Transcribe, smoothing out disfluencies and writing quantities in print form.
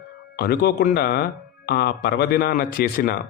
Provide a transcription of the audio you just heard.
అనుకోకుండా ఆ పర్వదినాన చేసిన